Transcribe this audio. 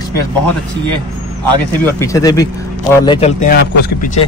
Space बहुत अच्छी है, आगे से भी और पीछे से भी। और ले चलते हैं आपको उसके पीछे।